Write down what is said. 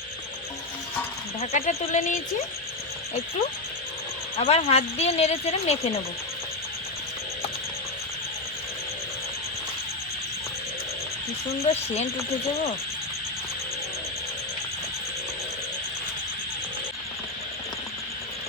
ঢাকাটা তুলে নিয়েছি, একটু আবার হাত দিয়ে নেড়ে চেড়ে মেখে নেব। কি সুন্দর সেন্ট উঠেছে গো।